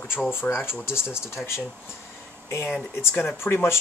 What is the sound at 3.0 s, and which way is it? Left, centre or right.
Speech, left.